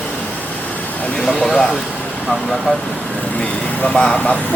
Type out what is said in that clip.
อันนี้ปรากฏว่า ทำแล้วก็ หนีแล้วมา